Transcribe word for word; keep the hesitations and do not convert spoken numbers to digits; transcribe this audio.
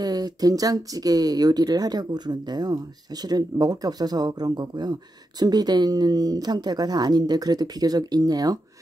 된장찌개 요리를 하려고 그러는데요. 사실은 먹을 게 없어서 그런 거고요. 준비된 상태가 다 아닌데 그래도 비교적 있네요.